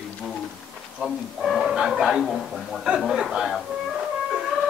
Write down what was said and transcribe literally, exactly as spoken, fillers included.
Go something comot, na garri wan comot, I don tire for this.